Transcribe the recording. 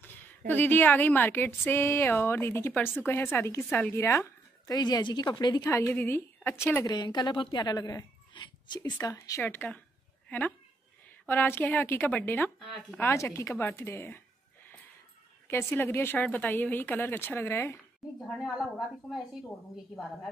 तो दीदी आ गई मार्केट से और दीदी की परसों को है शादी की सालगिरह। तो ये जिया जी के कपड़े दिखा रही है दीदी, अच्छे लग रहे हैं, कलर बहुत प्यारा लग रहा है इसका, शर्ट का, है ना। और आज क्या है, अक्की का बर्थडे ना, आज अक्की का बर्थडे है। कैसी लग रही है शर्ट बताइए भाई, कलर अच्छा लग रहा है। झड़ने वाला हो रहा, इसको मैं ऐसे ही तोड़ दूंगी एक ही बार में।